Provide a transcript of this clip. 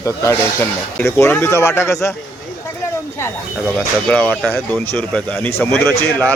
तर काय टेन्शन नाही. इकडे कोळंबीचा वाटा कसा? सगळं 200ला. हे बघा, सगळा वाटा आहे 200 रुपयाचा आणि समुद्राची लाल.